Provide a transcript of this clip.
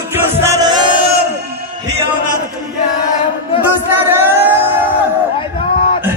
Ko'zlarim xiyonat qilgan do'stlarim.